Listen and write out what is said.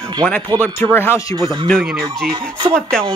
When I pulled up to her house, she was a millionaire G. So I fell